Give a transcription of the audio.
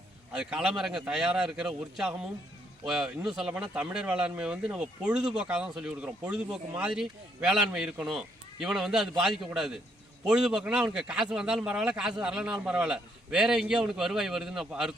அது களமிறங்க தயாராக இருக்கிற உற்சாகமும், இன்னும் சொல்லப்போனால் தமிழர் வேளாண்மை வந்து நம்ம பொழுதுபோக்காக தான் சொல்லிக் கொடுக்குறோம். பொழுதுபோக்கு மாதிரி வேளாண்மை இருக்கணும். இவனை வந்து அது பாதிக்கக்கூடாது. பொழுதுபோக்குன்னா அவனுக்கு காசு வந்தாலும் பரவாயில்ல, காசு வரலனாலும் பரவாயில்ல, வேற எங்கேயோ அவனுக்கு வருவாய் வருதுன்னு அர்த்தம்.